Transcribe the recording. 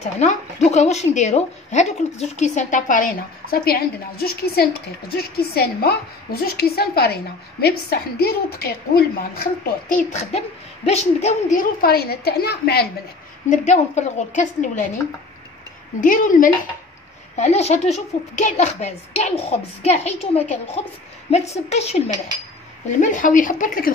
تاعنا. دوكا واش نديرو؟ هادوك زوج كيسان تاع فرينه، صافي عندنا زوج كيسان دقيق، زوج كيسان ماء، وزوج كيسان فرينه. mais بصح نديرو دقيق والماء نخلطو حتى يتخدم باش نبداو نديرو الفرينة تاعنا مع الملح. نبداو نفرغو الكاس الأولاني، نديرو الملح. علاش هادو؟ شوفوا كاع الاخباز، كاع الخبز، كاع حيتو ما كان الخبز ما تسبقيش في الملح. الملح هو يحبط لك.